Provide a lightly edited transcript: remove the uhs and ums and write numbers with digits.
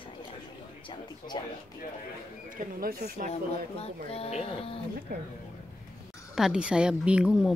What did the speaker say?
Cantik-cantik. Ik heb nog nooit zo'n smaakvolle komkommer. Selamat makan. Lekker. Tadi saya bingung mau